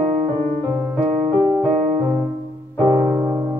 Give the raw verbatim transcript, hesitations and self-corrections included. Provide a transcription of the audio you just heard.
(no speech)